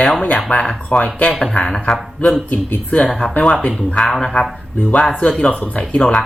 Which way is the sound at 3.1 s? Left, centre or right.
Left.